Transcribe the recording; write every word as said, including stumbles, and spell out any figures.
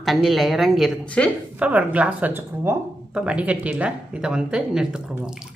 தண்ணியில் இறங்கிருச்சு. இப்போ ஒரு கிளாஸ் வச்சுக்குவோம். இப்போ வடிகட்டியில் இதை வந்து நிறுத்துக்குருவோம்.